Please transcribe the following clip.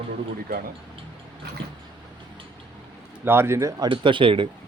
കൂടിയിട്ടാണ്. ലാർജിന്റെ അടുത്ത ഷെയ്ഡ്.